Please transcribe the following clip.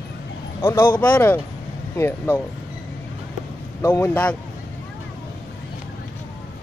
អូនដូរកប៉ានេះដូរមួយដើក។